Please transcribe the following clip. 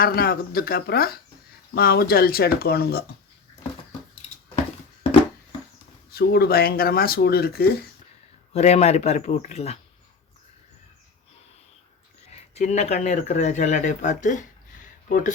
ஆறுனதுக்கப்புறம் மாவு ஜலிச்சு எடுக்கணுங்க. சூடு பயங்கரமாக சூடு இருக்குது. ஒரே மாதிரி பரப்பி விட்டுடலாம். சின்ன கண் இருக்கிற ஜல்லடையை பார்த்து போட்டு.